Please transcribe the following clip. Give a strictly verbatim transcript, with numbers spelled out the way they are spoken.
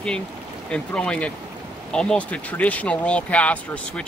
And throwing a almost a traditional roll cast or switch.